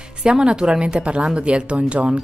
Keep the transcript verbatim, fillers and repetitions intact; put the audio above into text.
Stiamo naturalmente parlando di Elton John.